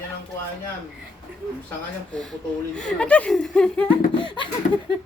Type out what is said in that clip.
Yan ang kuha niyan. Yung sanga niyan, puputulin ko na.